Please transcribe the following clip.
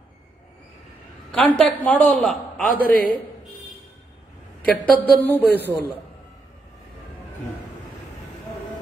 Contact ಮಾಡೋಲ್ಲ, ಆದರೆ ಕೆಟ್ಟದ್ದನ್ನೂ ಬಯಸುವಲ್ಲ.